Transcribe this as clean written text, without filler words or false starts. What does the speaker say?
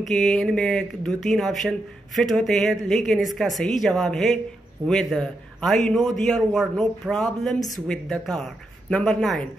कि इनमें दो तीन ऑप्शन फिट होते हैं, लेकिन इसका सही जवाब है with. I know there were no problems with the car. Number 9.